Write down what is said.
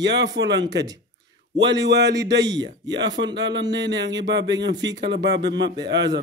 Yaafolan kadi. Wali walidayya, yaafanɗaa lan neene an e baaben an fii kala baaben maɓɓe Azar.